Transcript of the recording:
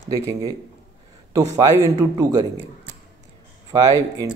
देखेंगे तो 5 इंटू 2 करेंगे, 5 इंटू।